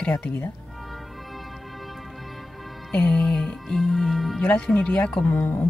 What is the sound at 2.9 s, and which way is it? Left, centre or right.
Music, left.